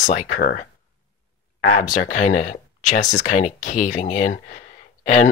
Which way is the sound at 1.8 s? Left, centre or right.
Left.